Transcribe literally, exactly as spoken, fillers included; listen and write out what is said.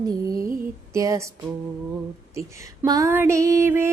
ನಿತ್ಯ ಸ್ಫೂರ್ತಿ ಮಾಡಿವೆ.